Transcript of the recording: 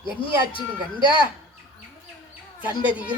எண்ணியாச்சின்னு கண்ட சந்ததி.